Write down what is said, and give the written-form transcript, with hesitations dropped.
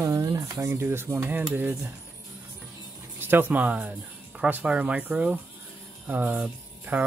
If I can do this one-handed. StealthMod, Crossfire Micro, power.